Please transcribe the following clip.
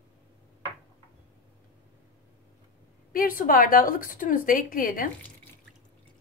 1 su bardağı ılık sütümüzü de ekleyelim.